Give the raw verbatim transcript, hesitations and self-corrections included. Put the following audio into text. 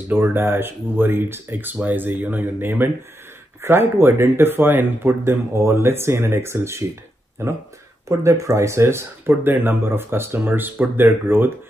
DoorDash, Uber Eats, X Y Z, you know, you name it. Try to identify and put them all, let's say in an Excel sheet, you know, put their prices, put their number of customers, put their growth.